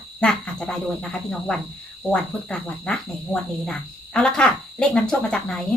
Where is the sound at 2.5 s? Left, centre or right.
Centre.